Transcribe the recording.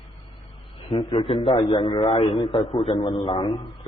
เกิดขึ้นได้อย่างไรนี่ค่อยพูดกันวันหลัง